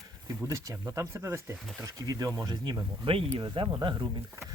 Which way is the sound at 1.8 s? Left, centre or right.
Right.